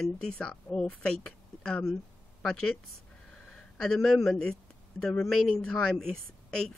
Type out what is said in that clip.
These are all fake budgets. At the moment, the remaining time is 8.